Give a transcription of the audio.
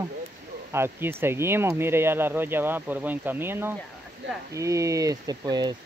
Aquí seguimos, mire, ya el arroz ya va por buen camino. Y pues.